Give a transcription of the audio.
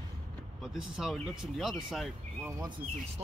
But this is how it looks on the other side once it's installed.